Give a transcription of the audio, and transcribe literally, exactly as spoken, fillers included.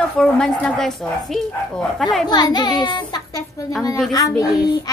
Four months na guys, oh. See? Oh, akala mo ang bilis. Successful naman Ang bilis-bilis. Aming.